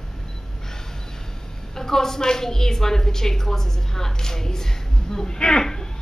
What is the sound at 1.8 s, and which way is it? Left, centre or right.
A woman's voice, centre.